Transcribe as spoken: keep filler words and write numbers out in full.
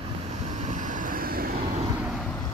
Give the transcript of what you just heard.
(no speech)